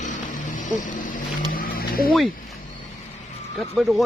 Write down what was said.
อุ้ย กัดไม่โดน